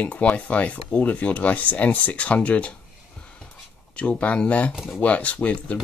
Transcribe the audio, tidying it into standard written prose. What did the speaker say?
Link Wi-Fi for all of your devices, N600 dual band there that works with the